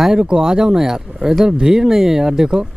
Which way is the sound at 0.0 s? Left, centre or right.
Centre.